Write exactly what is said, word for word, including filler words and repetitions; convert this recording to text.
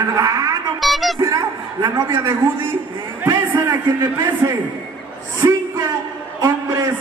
Ah, no mames, ¿será la novia de Woody? Pésele a quien le pese. Cinco hombres.